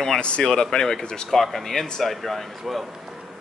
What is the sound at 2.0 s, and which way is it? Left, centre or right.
Speech, centre.